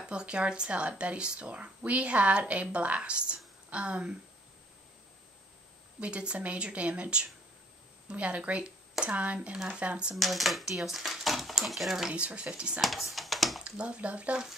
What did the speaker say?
Book yard sale at Betty's store. We had a blast. We did some major damage. We had a great time, and I found some really great deals. Can't get over these for 50 cents. Love, love, love.